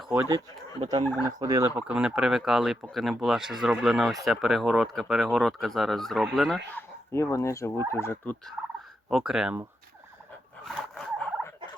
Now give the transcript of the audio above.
Ходять, бо там вони ходили, поки вони привикали і поки не була ще зроблена ось ця перегородка. Перегородка зараз зроблена, і вони живуть уже тут окремо.